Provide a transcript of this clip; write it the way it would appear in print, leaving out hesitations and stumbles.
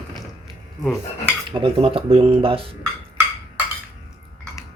Habang tumatakbo yung bus.